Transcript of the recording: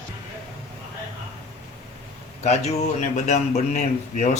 કાજુ અને બદામ બંને વ્યવસ્થિત.